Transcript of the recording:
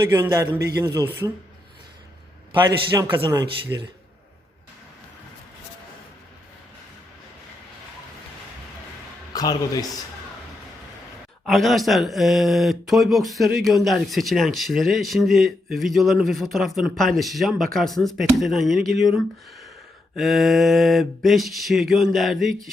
Gönderdim, bilginiz olsun. Paylaşacağım kazanan kişileri. Kargodayız. Arkadaşlar Toy Box'ları gönderdik seçilen kişileri. Şimdi videolarını ve fotoğraflarını paylaşacağım. Bakarsınız PTT'den yeni geliyorum. 5 kişiye gönderdik.